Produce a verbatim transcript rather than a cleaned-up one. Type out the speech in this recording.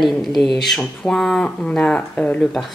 Les, les shampoings, on a euh, le parfum.